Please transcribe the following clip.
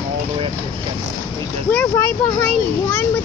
All the way up to his chest. We're right behind one with.